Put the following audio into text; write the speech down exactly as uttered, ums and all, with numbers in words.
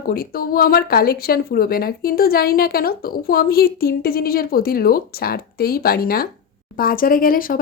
করি তবু আমার কালেকশান ফুরোবে না, কিন্তু জানি না কেন তবু আমি এই তিনটে জিনিসের প্রতি লোভ ছাড়তেই পারি না। বাজারে গেলে সবাই।